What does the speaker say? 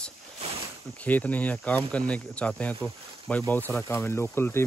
खेत नहीं है, काम करने चाहते हैं तो भाई बहुत सारा काम है। Local team.